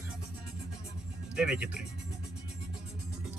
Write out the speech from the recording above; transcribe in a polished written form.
9,3.